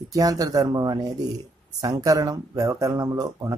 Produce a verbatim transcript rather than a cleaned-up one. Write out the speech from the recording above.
నిత్యాంతర ధర్మం అనేది సంకలనం వ్యవకలనంలో గుణ.